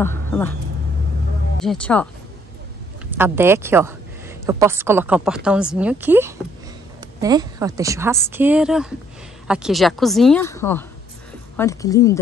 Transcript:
Olha lá. Gente, ó. A deck, ó. Eu posso colocar um portãozinho aqui, né? Ó, tem churrasqueira. Aqui já é a cozinha, ó. Olha que linda.